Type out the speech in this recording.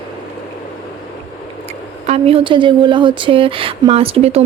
আমি হচ্ছে যেগুলো হচ্ছে মাস্ট বি।